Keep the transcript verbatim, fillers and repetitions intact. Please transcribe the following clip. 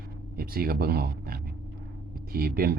เอฟ ซี ก็เบิ่งเอานะ วิธีเด่น.